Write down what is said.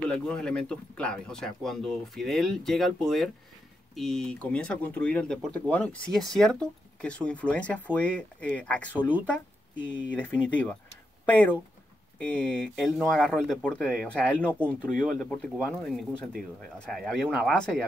Algunos elementos claves. O sea, cuando Fidel llega al poder y comienza a construir el deporte cubano, sí es cierto que su influencia fue absoluta y definitiva, pero él no agarró el deporte, o sea, él no construyó el deporte cubano en ningún sentido. O sea, ya había una base, ya.